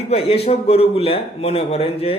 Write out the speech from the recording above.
এসব গরুগুলা মনে করেন যে।